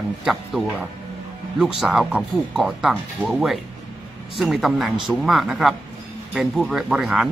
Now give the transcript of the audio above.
จับตัว ลูกสาวของผู้ก่อตั้งหัวเว่ย ซึ่งมีตำแหน่งสูงมากนะครับ เป็นผู้บริหาร